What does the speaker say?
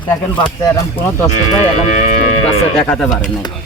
দেখেন বাচ্চা এরকম কোনো দর্শক ভাই এরকম বাচ্চা দেখাতে পারে নাই।